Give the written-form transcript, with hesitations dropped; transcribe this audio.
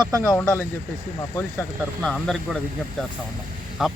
అప్రమత్తంగా ఉండాలని చెప్పేసి మా పోలీస్ శాఖ తరఫున అందరికి కూడా విజ్ఞప్తి చేస్తూ ఉన్నాం.